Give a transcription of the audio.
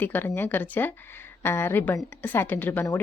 കുറഞ്ഞ കുറച്ച് ribbon, satin ribbon കൂടി.